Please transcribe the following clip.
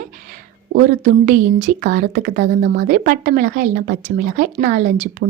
ஒரு துண்டு இஞ்சி, காரத்துக்கு தகுந்த மாதிரி பட்டை மிளகாய் இல்லைன்னா பச்சை மிளகாய், 4-5 பூண்டு.